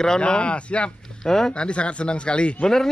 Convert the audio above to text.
Rono. Ya, siap. Hah? Nanti sangat senang sekali. Bener.